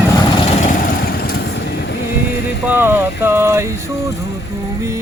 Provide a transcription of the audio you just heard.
স্মৃতির পাতায় শুধু তুমি।